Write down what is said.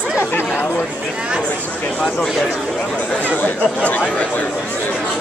They can coordinate.